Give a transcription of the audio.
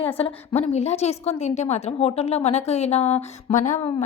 అసలు మనం ఇలా చేసుకొని తింటే మాత్రం హోటల్లో మనకు ఇలా మన.